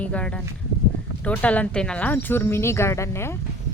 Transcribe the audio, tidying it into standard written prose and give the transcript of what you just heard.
Garden total ಅಂತೇನಲ್ಲ, ಒಂಚೂರು mini ಗಾರ್ಡನ್ನೇ.